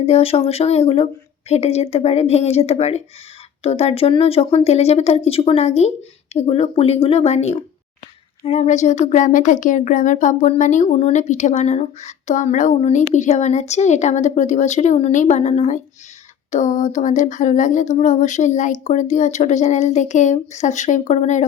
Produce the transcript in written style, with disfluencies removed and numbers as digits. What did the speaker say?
দেওয়ার সঙ্গে সঙ্গে এগুলো ফেটে যেতে পারে, ভেঙে যেতে পারে। তো তার জন্য যখন তেলে যাবে তার কিছুক্ষণ আগেই এগুলো পুলিগুলো বানিও। আর আমরা যেহেতু গ্রামে থাকি, আর গ্রামের পার্বণ মানেই উনুনে পিঠে বানানো, তো আমরা উনুনেই পিঠে বানাচ্ছি। এটা আমাদের প্রতি বছরই উনুনেই বানানো হয়। তো তোমাদের ভালো লাগলে তোমরা অবশ্যই লাইক করে দিও, আর ছোটো চ্যানেল দেখে সাবস্ক্রাইব করবে না।